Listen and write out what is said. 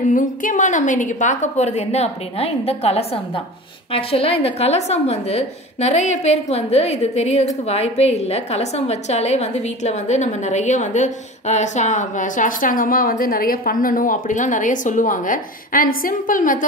முக்கியமாக நம்ம இன்னைக்கு பார்க்க போகிறது என்ன அப்படின்னா இந்த கலசம் தான். ஆக்சுவலாக இந்த கலசம் வந்து நிறைய பேருக்கு வந்து இது தெரியறதுக்கு வாய்ப்பே இல்லை. கலசம் வச்சாலே வந்து வீட்டில் வந்து நம்ம நிறைய வந்து சாஷ்டாங்கமாக வந்து நிறைய பண்ணணும் அப்படிலாம் நிறைய சொல்லுவாங்க. And simple method.